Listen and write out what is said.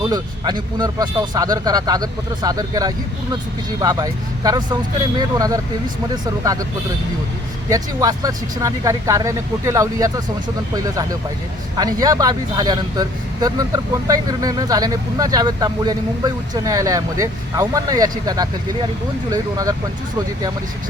आणि पुनर्प्रस्ताव सादर करा, कागदपत्र सादर करा, ही पूर्ण चुकीची बाब आहे. कारण संस्थेने मे 2023मध्ये सर्व कागदपत्र दिली होती, त्याची वाचला शिक्षणाधिकारी कार्यालयाने कोठे लावली याचं संशोधन पहिलं झालं पाहिजे. आणि या बाबी झाल्यानंतर तदनंतर कोणताही निर्णय न झाल्याने पुन्हा जावेद तांबोळी यांनी मुंबई उच्च न्यायालयामध्ये अवमानना याचिका दाखल केली आणि 2 जुलै 2025 रोजी त्यामध्ये शिक्षण.